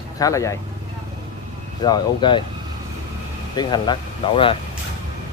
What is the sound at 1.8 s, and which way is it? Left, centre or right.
Speech, centre.